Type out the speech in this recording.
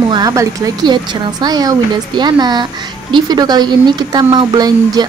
Semua, balik lagi ya di channel saya, Winda Setiana. Di video kali ini kita mau belanja